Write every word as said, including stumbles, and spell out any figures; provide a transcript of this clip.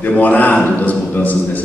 Demorado das mudanças necessárias.